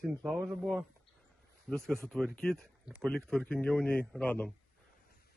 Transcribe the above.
Laužą buvo, viską sutvarkyt ir palikt tvarkingiau nei radom.